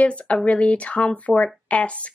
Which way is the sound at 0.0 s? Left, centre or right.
Left.